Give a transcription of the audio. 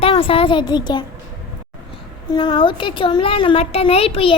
மசாலா சேர்த்துருக்கேன். நம்ம அவுத்து வச்சோம்ல அந்த மட்டனை இப்போ.